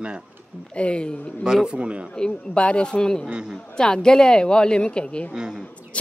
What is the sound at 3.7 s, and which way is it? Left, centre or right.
A woman's voice, centre.